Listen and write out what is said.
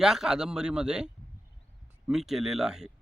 या कादंबरीमध्ये मी केलेलं आहे.